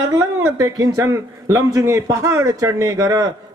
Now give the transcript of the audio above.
सर्लङ्ग देखिन्छन् लमजुङे पहाड चढ्ने गर।